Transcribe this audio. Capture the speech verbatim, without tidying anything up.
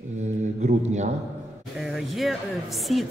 Grudnia. Є всі.